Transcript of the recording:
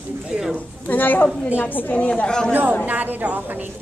And I hope you did not take any of that personal. No, not at all, honey.